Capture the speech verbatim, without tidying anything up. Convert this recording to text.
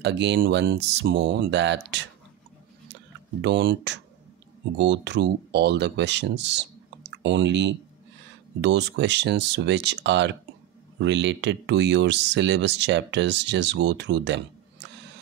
Again once more that don't go through all the questions, only those questions which are related to your syllabus chapters, just go through them.